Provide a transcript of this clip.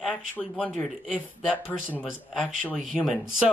Actually wondered if that person was actually human. So.